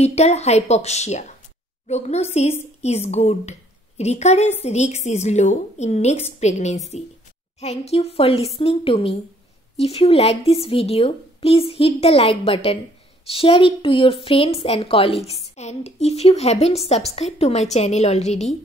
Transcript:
Fetal hypoxia. Prognosis is good. Recurrence risk is low in next pregnancy. Thank you for listening to me. If you like this video, please hit the like button, share it to your friends and colleagues. And if you haven't subscribed to my channel already,